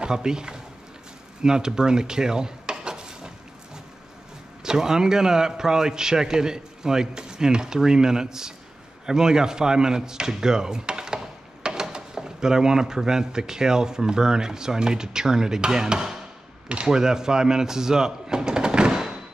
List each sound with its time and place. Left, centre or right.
0.0 s speech: right
1.4 s dishes: right
4.6 s speech: centre
10.9 s wood: right
11.6 s speech: right